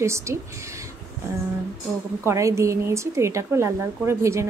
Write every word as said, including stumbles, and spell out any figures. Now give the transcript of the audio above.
Tasty. তো কড়াই দিয়ে নিয়েছি, তো এটাকেও লাল লাল করে ভেজে।